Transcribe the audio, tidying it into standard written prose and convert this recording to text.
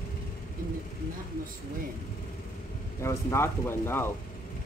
And that must win. That was not the win, no.